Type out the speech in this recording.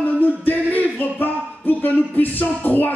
Ne nous délivre pas pour que nous puissions croiser.